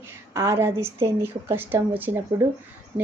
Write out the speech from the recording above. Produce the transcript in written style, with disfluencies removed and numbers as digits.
ఆరాధిస్తే నీకు కష్టం వచ్చినప్పుడు.